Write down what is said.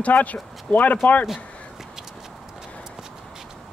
Touch, wide apart.